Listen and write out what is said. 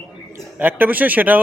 একটা বিষয় সেটা।